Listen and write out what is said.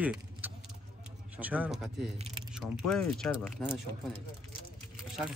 شامپو پاکتی. شامپو چربه؟ نه، نه، شامپو نه.